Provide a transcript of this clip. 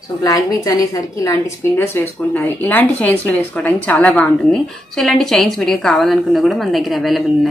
So black beads అనేసరికి ఇలాంటి spinners వేసుకుంటున్నారు. ఇలాంటి చైన్స్ లో వేసుకోవడానికి చాలా బాగుంటుంది. సో ఇలాంటి చైన్స్ విడిగా కావాలనుకున్నా కూడా మన దగ్గర అవైలబుల్ ఉన్నాయి.